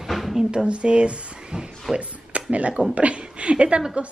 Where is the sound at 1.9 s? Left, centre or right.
Centre.